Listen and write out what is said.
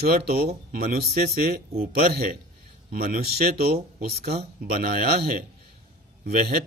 ईश्वर तो मनुष्य से ऊपर है, मनुष्य तो उसका बनाया है। वह।